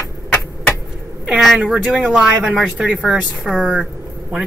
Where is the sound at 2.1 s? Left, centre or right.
Centre.